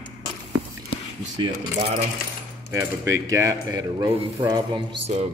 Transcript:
You see at the bottom, they have a big gap. They had a rodent problem, so